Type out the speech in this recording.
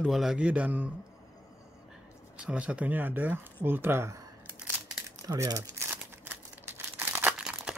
Dua lagi dan salah satunya ada Ultra. Kita lihat.